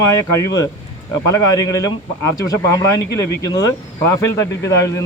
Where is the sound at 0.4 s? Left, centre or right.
Centre.